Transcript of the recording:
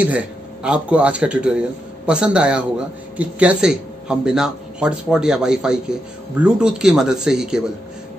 है आपको आज का ट्यूटोरियल पसंद आया होगा कि कैसे हम बिना हॉटस्पॉट या वाईफाई के ब्लूटूथ की मदद से ही केवल।